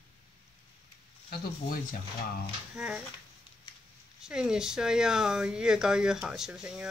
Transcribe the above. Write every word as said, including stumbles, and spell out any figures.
他都不会讲话哦。哎，所以你说要越高越好，是不是？因为。